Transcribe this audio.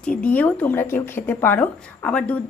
দিয়েও তোমরা কেউ খেতে পারো, আবার দুধ।